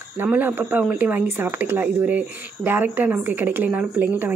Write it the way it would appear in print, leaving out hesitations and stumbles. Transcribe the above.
நம்மளும் அப்பப்போ அவங்கள்ட்டையும் வாங்கி சாப்பிட்டுக்கலாம். இது ஒரு டேரெக்டாக நமக்கு கிடைக்கலனாலும் பிள்ளைங்கள்ட்ட வாங்கி.